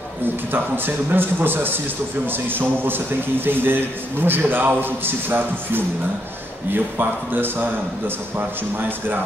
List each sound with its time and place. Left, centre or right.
0.5 s a man's voice: right